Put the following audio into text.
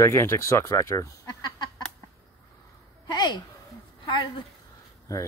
Gigantic suck factor. Hey, it's part of the... All right.